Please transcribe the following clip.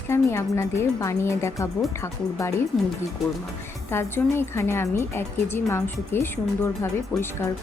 আমি আপনাদের বানিয়ে দেখাবো ঠাকুর বাড়ির মুরগি কোরমা। তার জন্য এখানে আমি 1 কেজি মাংসকে সুন্দরভাবে পরিষ্কার।